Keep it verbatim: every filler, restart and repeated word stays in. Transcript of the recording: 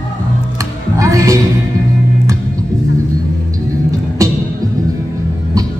Ay.